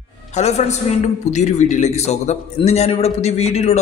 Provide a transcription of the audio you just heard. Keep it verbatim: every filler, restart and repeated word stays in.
Hello friends, വീണ്ടും പുതിയൊരു വീഡിയോയിലേക്ക് സ്വാഗതം. ഇന്ന് ഞാനിവിടെ പുതിയ വീഡിയോയിലൂടെ.